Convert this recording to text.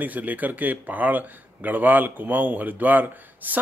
से लेकर के पहाड़, गढ़वाल, कुमाऊं, हरिद्वार, सब।